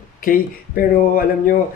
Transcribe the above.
Okay? Pero alam nyo,